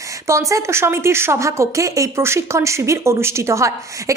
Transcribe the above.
পঞ্চায়েত সমিতির সভাকক্ষে এই প্রশিক্ষণ শিবির অনুষ্ঠিত হয়।